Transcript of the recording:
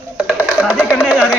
शादी करने जा रहे।